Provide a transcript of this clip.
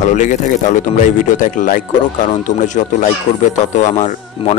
ভালো লেগে থাকে তাহলে তোমরা এই ভিডিওতে একটা লাইক করো, কারণ তোমরা যত লাইক করবে তত আমার মনে।